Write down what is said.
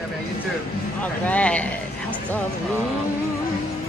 All right, House of Blues.